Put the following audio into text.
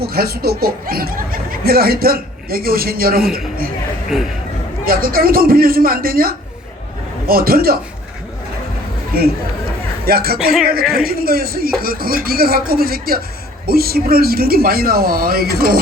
갈 수도 없고. 내가 하여튼 여기 오신 여러분들, 야, 그 깡통 빌려주면 안 되냐? 던져. 응. 야, 갖고 오지 말고 던지는 거였어. 그거 네가 갖고 온 새끼야. 뭐 씨부럴 이런 게 많이 나와 여기서.